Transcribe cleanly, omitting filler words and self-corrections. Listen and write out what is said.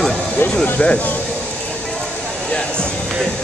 Those are the best. Yes.